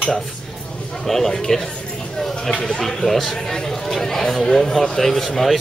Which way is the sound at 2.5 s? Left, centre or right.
Centre.